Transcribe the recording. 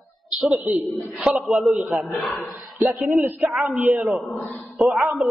Subaxii falaq waa loo yaqaana, laakiin in laiska caam yeelo oo caam.